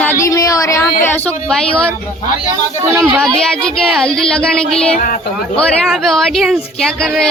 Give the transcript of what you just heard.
शादी में और यहाँ पे अशोक भाई और पूनम भाभी आ चुके हैं हल्दी लगाने के लिए। और यहाँ पे ऑडियंस क्या कर रहे हैं?